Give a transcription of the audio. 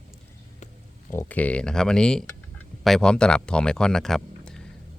โอเคนะครับ อันนี้ ไปพร้อมตลับทองไมคอนนะครับ